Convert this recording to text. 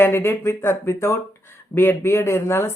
Candidate with or without BEd, BEd இருந்தாலும்.